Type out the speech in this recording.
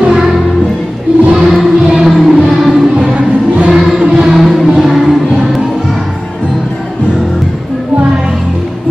Yum, yum, yum, yum, yum, yum, yum, yum.